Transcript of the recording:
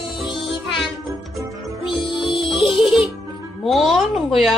2, 3, 위. 뭐 하는 거야?